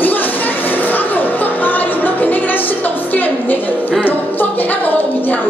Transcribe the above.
You got I don't give a fuck about how you looking, nigga. That shit don't scare me, nigga. Don't fucking ever hold me down.